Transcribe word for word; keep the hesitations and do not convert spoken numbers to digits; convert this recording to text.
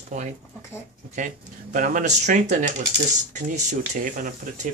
Point. Okay. Okay, but I'm gonna strengthen it with this kinesio tape. I'm gonna put a tape.